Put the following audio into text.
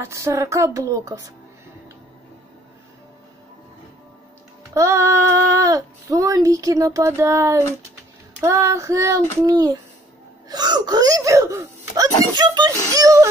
От 40 блоков. А-а-а, зомбики нападают. А, help me. Крипер, а ты что тут сделал?